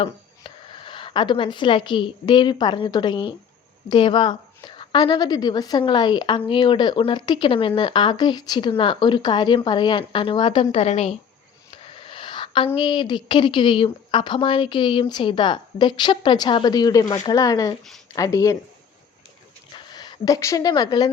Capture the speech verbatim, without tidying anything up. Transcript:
അത് മനസ്സിലാക്കി ദേവി പറഞ്ഞു തുടങ്ങി. ദേവാ, അനവധി ദിവസങ്ങളായി അങ്ങയോട് ഉണർത്തിക്കണമെന്ന് ആഗ്രഹിച്ചിരുന്ന ഒരു കാര്യം പറയാൻ അനുവാദം തരണേ. അങ്ങയെ ധിക്കരിക്കുകയും അപമാനിക്കുകയും ചെയ്ത ദക്ഷപ്രജാപതിയുടെ മകളാണ് അടിയൻ. ദക്ഷന്റെ മകളെന്ന.